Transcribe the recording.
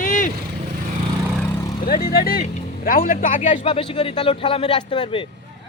Ready ready. Rahul একটু আগে আসবা বেশি করে, তাহলে ও ঠেলা মেরে আসতে পারবে।